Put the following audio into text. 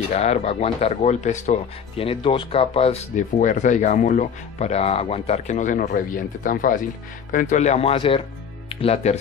Tirar, va a aguantar golpes, todo. Tiene dos capas de fuerza, digámoslo, para aguantar que no se nos reviente tan fácil. Pero entonces le vamos a hacer la tercera.